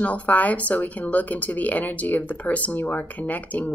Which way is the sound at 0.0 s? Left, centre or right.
Left.